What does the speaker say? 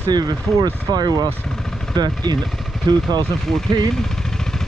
Forest fire was back in 2014.